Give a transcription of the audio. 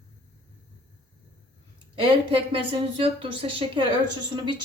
Eğer pekmeziniz yoktursa şeker ölçüsünü bir